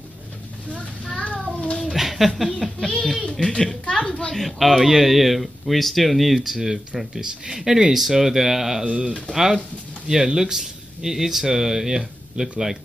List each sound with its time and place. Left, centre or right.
1.4 s a sound: left
1.9 s a sound: centre
3.0 s a woman's voice: centre
4.3 s speech: centre
8.8 s speech: right
9.3 s speech: centre